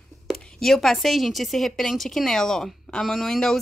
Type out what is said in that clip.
E eu passei, gente, esse repelente aqui nela, ó. A Manu ainda usa.